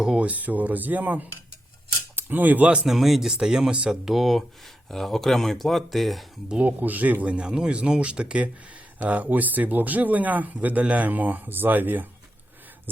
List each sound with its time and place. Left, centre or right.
0.0 s speech: centre
0.3 s speech: right
2.8 s speech: centre
6.6 s speech: right